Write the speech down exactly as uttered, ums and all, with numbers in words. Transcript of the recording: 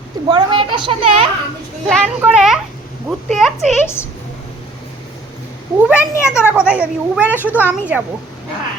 তুই বড় মেয়েটার সাথে প্ল্যান করে ঘুরতে যাচ্ছিস? উবের নিয়ে তোরা কোথায় যাবি? উবেরে শুধু আমি যাব।